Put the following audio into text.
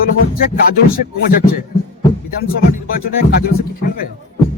হচ্ছে কাজল শেখ কমে যাচ্ছে। বিধানসভা নির্বাচনে কাজল শেখ কি খেলবে?